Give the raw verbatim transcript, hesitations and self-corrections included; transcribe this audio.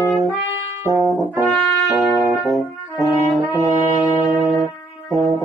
(no speech)